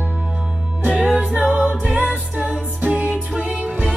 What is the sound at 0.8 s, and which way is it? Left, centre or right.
Music, right.